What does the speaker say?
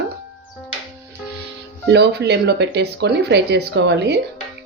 లో ఫ్లేమ్లో పెట్టేసుకొని ఫ్రై చేసుకోవాలి.